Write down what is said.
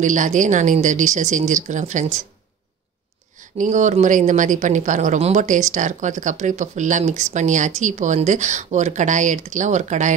இல்லாதே நான் இந்த டிஷ்ஷை செஞ்சுருக்கிறேன் ஃப்ரெண்ட்ஸ். நீங்கள் ஒரு முறை இந்த மாதிரி பண்ணி பாருங்கள், ரொம்ப டேஸ்ட்டாக இருக்கும். அதுக்கப்புறம் இப்போ ஃபுல்லாக மிக்ஸ் பண்ணியாச்சு. இப்போ வந்து ஒரு கடாயை எடுத்துக்கலாம். ஒரு கடாயில்.